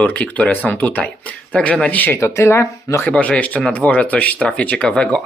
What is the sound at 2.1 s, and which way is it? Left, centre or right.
Speech, left.